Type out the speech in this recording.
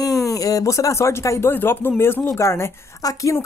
Você dá sorte de cair dois drops no mesmo lugar, né? Aqui no